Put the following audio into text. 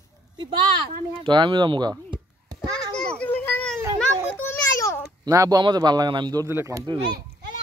তো আমি যাবো গা। না আব্বু, আমাদের ভালো লাগে না, আমি দৌড় দিলে ক্লান্ত হয়ে যাই।